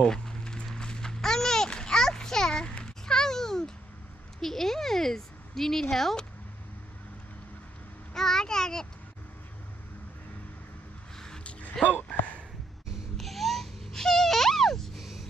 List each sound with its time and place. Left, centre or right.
0.0 s a sound: centre
0.7 s music: centre
1.7 s a sound: centre
4.4 s speech: centre
8.1 s a child's voice: centre
11.1 s a sound: centre
11.7 s speech: centre
13.2 s wail: centre
15.0 s gasp: centre